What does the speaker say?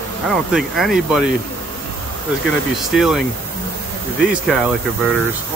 I don't think anybody is going to be stealing these catalytic converters.